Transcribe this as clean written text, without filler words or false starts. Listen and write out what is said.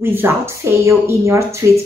without fail in your treatment.